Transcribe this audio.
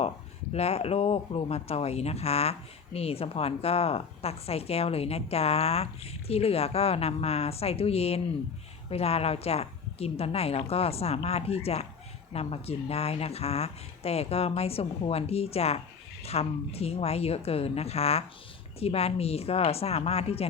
และโรครูมาตอยด์นะคะ นี่สมพรก็ตักใส่แก้วเลยนะจ๊ะ ที่เหลือก็นำมาใส่ตู้เย็น เวลาเราจะกินตอนไหนเราก็สามารถที่จะนำมากินได้นะคะ แต่ก็ไม่สมควรที่จะทำทิ้งไว้เยอะเกินนะคะ ที่บ้านมีก็สามารถที่จะ